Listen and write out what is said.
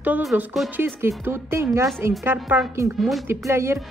Todos los coches que tú tengas en Car Parking Multiplayer.